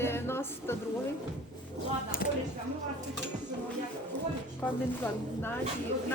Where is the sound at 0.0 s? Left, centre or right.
Centre.